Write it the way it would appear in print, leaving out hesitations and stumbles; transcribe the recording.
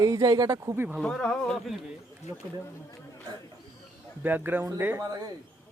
এই জায়গাটা খুবই ভালো। ব্যাকগ্রাউন্ডে।